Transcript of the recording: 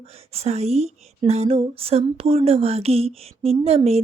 ಸಾಯಿ, ನಾನು ಸಂಪೂರ್ಣವಾಗಿ ನಿನ್ನ ಮೇಲೆ.